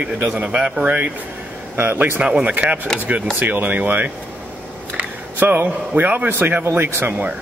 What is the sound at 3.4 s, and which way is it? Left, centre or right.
Speech, right.